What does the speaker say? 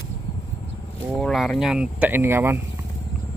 Oh, larnya entek ini kawan.